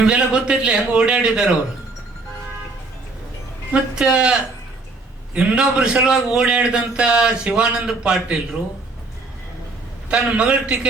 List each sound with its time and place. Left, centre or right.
0.0 s a man's voice: centre
3.7 s a man's voice: centre
10.1 s a man's voice: centre